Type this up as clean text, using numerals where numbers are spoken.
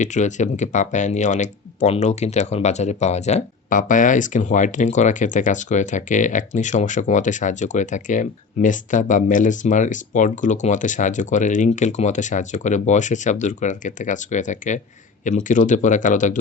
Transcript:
রয়েছে এবং কি পাপায়া নিয়ে অনেক পণ্যও কিন্তু এখন বাজারে পাওয়া যায়। Papaya skin whitening করার ক্ষেত্রে কাজ করে থাকে, অ্যাকনির সমস্যা কমাতে সাহায্য করে থাকে, মেস্তা বা মেলেজমার স্পটগুলো কমাতে সাহায্য করে, রিঙ্কেল কমাতে সাহায্য করে, বয়সের চাপ দূর করার ক্ষেত্রে কাজ করে থাকে এবং কি রোদে পড়া কালো দাগ।